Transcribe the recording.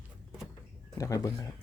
เดี๋ยวค่อยเบิ่งนะครับ